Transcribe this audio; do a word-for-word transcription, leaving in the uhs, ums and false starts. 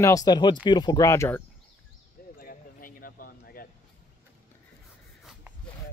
House, that hood's beautiful garage art. It is. I got them hanging up on. I got.